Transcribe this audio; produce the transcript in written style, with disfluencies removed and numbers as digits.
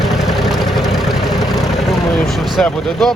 Думаю, що все буде добре.